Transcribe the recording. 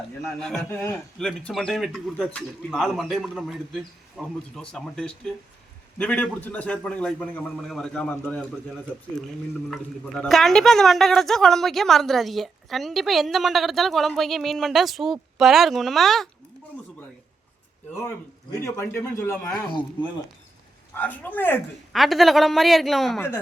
என்ன? இல்லை, மிச்ச மண்டையும் வெட்டி கொடுத்தாச்சு. நாலு மண்டையும் மட்டும் நம்ம எடுத்து குழம்பு வச்சுட்டோம். செம்ம டேஸ்ட்டு. இந்த வீடியோ பிடிச்சிருந்தா ஷேர் பண்ணுங்க, லைக் பண்ணுங்க, கமெண்ட் பண்ணுங்க. மறக்காம அந்த helper channel subscribe பண்ணி மீண்டும் முன்னாடி செஞ்சு கொண்டாட. கண்டிப்பாக அந்த மண்டை கிடச்சா குழம்பு வைக்க மறந்துடாதீங்க. கண்டிப்பாக எந்த மண்டை கிடச்சாலும் குழம்பு வைக்க. மீன் மண்டை சூப்பராக இருக்கும். நம்ம ரொம்ப ரொம்ப சூப்பராக இருக்கு. ஏதோ வீடியோ பண்ணிட்டேன்னு சொல்லாம அருமையா இருக்கு. ஆட்டுத்தலை குழம்பு மாதிரியே இருக்கலாம் மாமா.